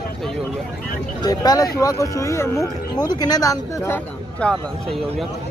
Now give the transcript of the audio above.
सही हो गया। ते पहले सुआ को सुई है, मुंह तो किन्ने दंद थे? चार दंद। सही हो गया।